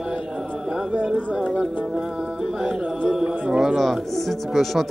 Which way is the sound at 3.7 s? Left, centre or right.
Centre.